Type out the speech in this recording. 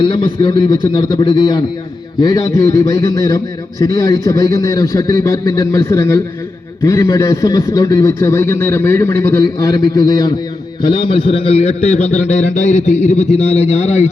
LMS ഗ്രൗണ്ടിൽ വെച്ച് നടത്തപ്പെടുകയാണ്. 7-ാം തീയതി വൈകുന്നേരം, ശനിയാഴ്ച വൈകുന്നേരം ഷട്ടിൽ ബാഡ്മിന്റൺ മത്സരങ്ങൾ പീരുമേട് SMS ഗ്രൗണ്ടിൽ വെച്ച് വൈകുന്നേരം 7 മണി മുതൽ ആരംഭിക്കുകയാണ്. കലാമത്സരങ്ങൾ 8/12/2024 ഞായറാഴ്ച.